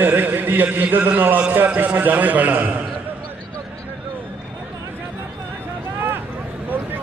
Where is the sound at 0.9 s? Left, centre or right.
Right.